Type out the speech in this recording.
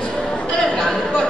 Allora,